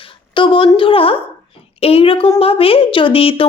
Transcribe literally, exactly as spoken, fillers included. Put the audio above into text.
তো বন্ধুরা, এইরকমভাবে যদি।